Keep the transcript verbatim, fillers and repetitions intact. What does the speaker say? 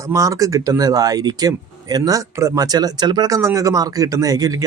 Mark കിട്ടുന്നതായിരിക്കും എന്ന് പ്ര- മ- ചില ചിലപ്പോഴൊക്കെ നിങ്ങൾക്ക് മാർക്ക് കിട്ടുന്നതായിരിക്കും, ഇല്ലെങ്കിൽ.